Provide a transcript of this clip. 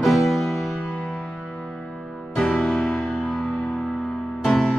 (no speech)